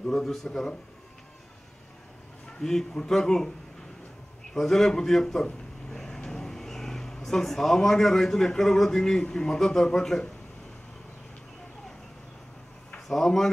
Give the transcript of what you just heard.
దురదృష్టకరం. ఈ కుట్రకు ప్రజలే బుద్ధి చెప్తారు. అసలు సామాన్య రైతులు ఎక్కడ కూడా దీనికి మద్దతు తెలపట్లే. సామాన్య.